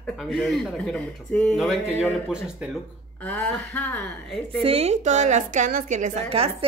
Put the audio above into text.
A mi suegrita la quiero mucho. Sí. ¿No ven que yo le puse este look? Ajá. Este look, Sí, todas las canas que le sacaste.